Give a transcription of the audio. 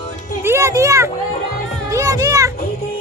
Diya, Diya, Diya, Diya.